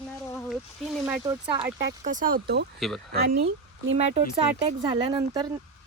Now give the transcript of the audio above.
आहोत की निमॅटोडचा अटॅक कसा होतो हे बघ, हा. आणि निमॅटोडचा अटॅक झाल्यानंतर.